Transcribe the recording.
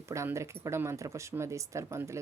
ఇప్పుడు అందరికీ కూడా మంత్రపుష్పం అది ఇస్తారు పంతులు.